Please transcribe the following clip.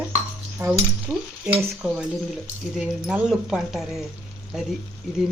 ఆ ఉప్పు వేసుకోవాలి ఇందులో. ఇది నల్ల ఉప్పు అంటారే అది. ఇది.